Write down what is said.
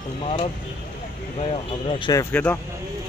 المعرض زي ما حضرتك شايف كده.